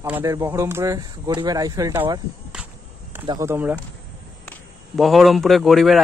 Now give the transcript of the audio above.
আমাদের বহরমপুরের গরিবের আইফেল টাওয়ার দেখো তোমরা, বহরমপুরের গরিবের।